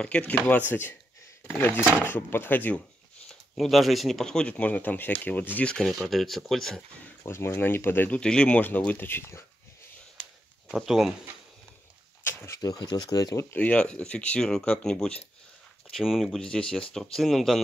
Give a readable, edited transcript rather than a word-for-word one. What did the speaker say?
Паркетки 20 и на диск, чтобы подходил. Ну, даже если не подходит, можно там всякие вот с дисками продаются кольца. Возможно, они подойдут или можно выточить их. Потом, что я хотел сказать. Вот я фиксирую как-нибудь к чему-нибудь здесь я струбцином в данном.